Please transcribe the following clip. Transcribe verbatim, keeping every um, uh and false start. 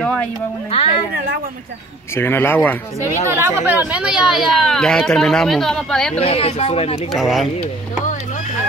No, ahí va una. Ah, vino el agua, muchacha. Se viene el agua. Se vino el agua, pero al menos ya, ya, ya, ya terminamos. Vamos para adentro. Cabal. No, el otro.